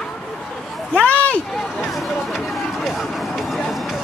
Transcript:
Dělej!